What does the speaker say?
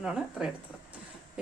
ആണ് ഇത്ര എടുത്തത്.